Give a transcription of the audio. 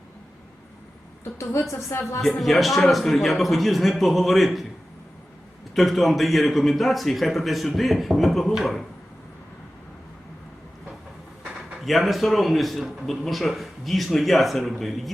Тобто ви це все власними руками Я ще раз кажу, я би зробили? хотів з ним поговорити. Той, хто вам дає рекомендації, хай прийде сюди, і ми поговоримо. Я не соромлюся, бо тому що дійсно я це робив.